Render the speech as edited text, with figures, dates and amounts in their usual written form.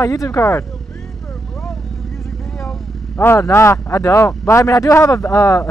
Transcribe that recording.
My YouTube card. Oh, nah, I don't. But I mean, I do have a